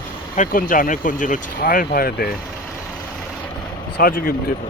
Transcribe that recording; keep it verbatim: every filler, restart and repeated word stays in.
할 건지 안 할 건지를 잘 봐야 돼. 사주경계를.